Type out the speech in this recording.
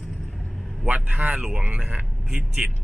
วัดท่าหลวงนะฮะพิจิตร